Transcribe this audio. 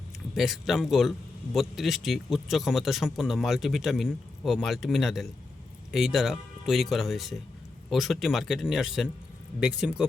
Bextrum gold 32টি উচ্চ ক্ষমতা সম্পন্ন মাল্টিভিটামিন ও মাল্টিমিনারেল এই দ্বারা তৈরি করা হয়েছে। ঔষধটি মার্কেটে নিয়ে আসছেন বেক্সিমকো।